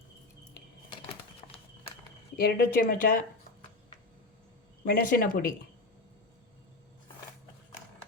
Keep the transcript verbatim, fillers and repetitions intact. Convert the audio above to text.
ಎರಡು ಚಮಚ ಮೆಣಸಿನ ಪುಡಿ.